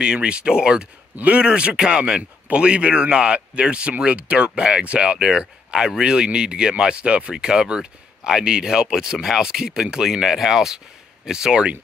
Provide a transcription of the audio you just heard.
Being restored. Looters are coming. Believe it or not, there's some real dirtbags out there. I really need to get my stuff recovered. I need help with some housekeeping, cleaning that house and sorting.